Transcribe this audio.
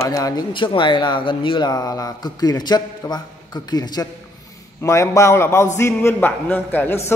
Nhà những chiếc này là gần như là cực kỳ là chất các bác, cực kỳ là chất. Mà em bao là bao zin nguyên bản nữa, cả nước.